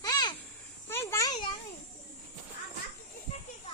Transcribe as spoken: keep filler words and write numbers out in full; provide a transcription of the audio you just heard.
হ্যাঁ হ্যাঁ, জানি জানি।